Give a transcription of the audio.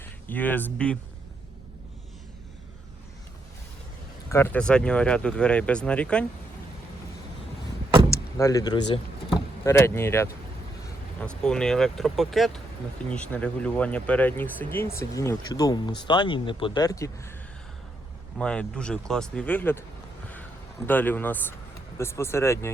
USB. Карти заднього ряду дверей без нарікань. Далі, друзі, передній ряд. У нас повний електропакет, механічне регулювання передніх сидінь. Сидіння в чудовому стані, не подерті. Має дуже класний вигляд. Далі у нас безпосередньо.